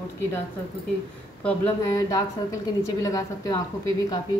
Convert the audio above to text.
की dark circle की problem है, डार्क सर्कल के नीचे भी लगा सकते हो, आंखों पे भी काफ़ी।